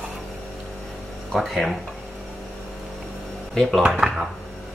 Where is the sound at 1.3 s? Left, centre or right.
Centre.